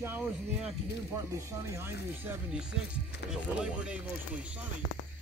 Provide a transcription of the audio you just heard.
Showers in the afternoon, partly sunny, high near 76. And for Labor Day, mostly sunny.